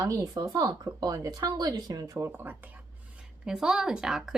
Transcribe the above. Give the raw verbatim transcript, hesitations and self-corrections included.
있어서 그거 이제 참고해 주시면 좋을 것 같아요. 그래서 이제 아크릴.